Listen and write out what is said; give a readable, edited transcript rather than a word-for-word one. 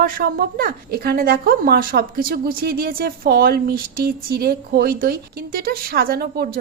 সম্ভব না। এখানে দেখো মা সবকিছু গুছিয়ে দিয়েছে, ফল, মিষ্টি, চিড়ে, খই, দই, কিন্তু এটা সাজানো পর্যন্ত।